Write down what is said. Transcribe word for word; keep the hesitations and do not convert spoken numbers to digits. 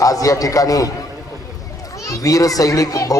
आज या ठिकाणी वीर सैनिक.